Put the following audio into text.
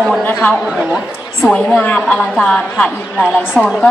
นนะคะโอ้โหสวยงามอลังการค่ะอีกหลาย ๆ โซนก็